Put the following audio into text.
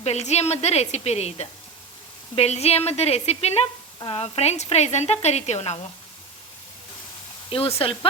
ಬೆಲ್ಜಿಯಮ್ಮದ recipe ರೀ ಇದು. ಬೆಲ್ಜಿಯಮ್ಮದ ರೆಸಿಪಿನ ಫ್ರೆಂಚ್ ಫ್ರೈಸ್ ಅಂತ ಕರಿತೇವೆ ನಾವು. ಇವು ಸ್ವಲ್ಪ.